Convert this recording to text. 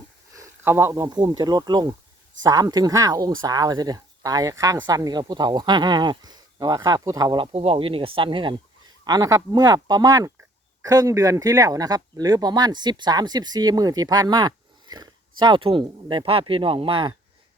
เขาว่าอุณหภูมิจะลดลง3 ถึง 5 องศาว่าซิเด้อตายข้างสั้นนี่ก็ผู้เฒ่า แต่ว่าข้าผู้เฒ่าละผู้เว้าอยู่นี่ก็สั้นขึ้นกันเอานะครับ เมื่อประมาณ ครึ่งเดือนที่แล้วนะครับ หรือประมาณ13 14มื้อที่ผ่านมา เศร้าทุ่งได้พาพี่น้องมา